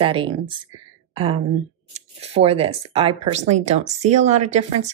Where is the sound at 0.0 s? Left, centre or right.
Centre.